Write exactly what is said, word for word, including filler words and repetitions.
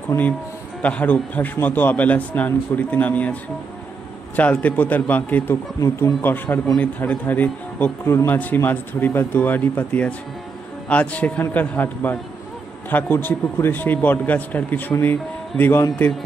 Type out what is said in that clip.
ক্ষণে তাহার অভ্যাস মতো অবেলা স্নান করিতে নামিয়াছে। চালতে পোতার বাঁকে তো নতুন কষার বনের ধারে ধারে অক্রূর মাঝি মাছ ধরিবার দোয়ারি পাতিয়াছে। আজ সেখানকার হাটবার। ঠাকুরজি পুকুরের সেই বটগাছটার পিছনে দিগন্তের।